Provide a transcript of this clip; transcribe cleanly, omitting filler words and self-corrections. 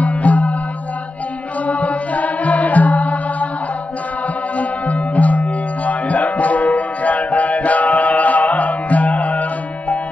Maya Bhushan Ram Ram.